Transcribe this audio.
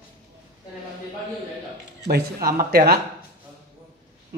Cái này mặt tiền bao nhiêu nhỉ anh nhỉ? 7 triệu à, mặt tiền á?